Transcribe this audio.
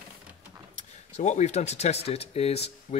So what we've done to test it is